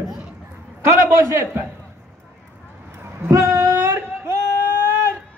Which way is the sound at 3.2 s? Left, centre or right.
Right.